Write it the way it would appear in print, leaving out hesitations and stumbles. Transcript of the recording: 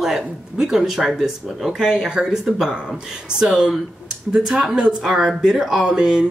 What? We're gonna try this one, okay? I heard it's the bomb. So the top notes are bitter almond,